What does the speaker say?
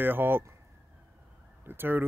Hawk, the turtle.